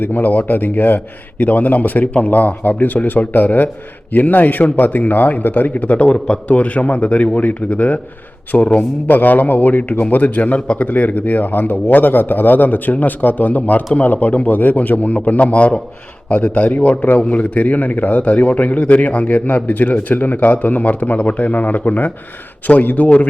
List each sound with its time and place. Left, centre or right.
0.0 s a man's voice: left